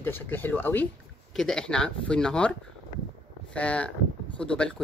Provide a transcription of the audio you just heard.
ده شكل حلو قوي كده. إحنا في النهار، فخدوا بالكم.